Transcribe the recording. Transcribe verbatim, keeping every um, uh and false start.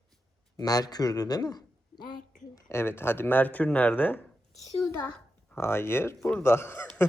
Merkür'dü değil mi? Merkür. Evet, hadi Merkür nerede? Şurada. Hayır, burada.